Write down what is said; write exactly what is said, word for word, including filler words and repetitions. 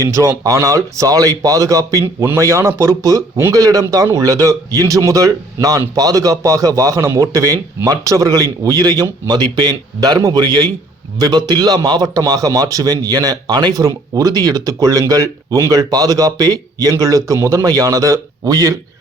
ஆனால் சாலை பாதுகாப்பின் உண்மையான பொறுப்பு உங்களிடம்தான் உள்ளது. இன்று முதல் நான் பாதுகாப்பாக வாகனம் ஓட்டுவேன், மற்றவர்களின் உயிரையும் மதிப்பேன். தருமபுரியை விபத்தில்லா மாவட்டமாக மாற்றுவேன் என அனைவரும் உறுதி எடுத்துக் கொள்ளுங்கள். உங்கள் பாதுகாப்பே எங்களுக்கு முதன்மையானது. உயிர்.